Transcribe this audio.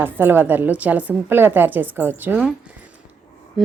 అస్సలు వదలరు. చాలా సింపుల్గా తయారు చేసుకోవచ్చు.